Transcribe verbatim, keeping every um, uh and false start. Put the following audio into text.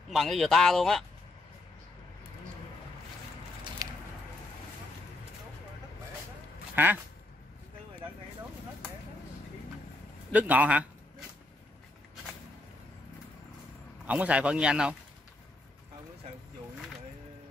Bằng cái dừa ta luôn á. Hả? Đứt ngọn hả? Ông có xài phân như anh không? Không có xài dù với lại.